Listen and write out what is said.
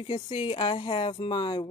You can see I have my